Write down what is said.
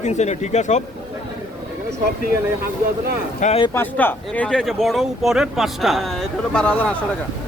কিনছেন ঠিক আছে সব? এখানে সব ঠিক আছে, হাঁসগুলো আছে না? হ্যাঁ, এই পাঁচটা, এই যে বড় উপরের পাঁচটা। হ্যাঁ, এটা হলো 12,800 টাকা।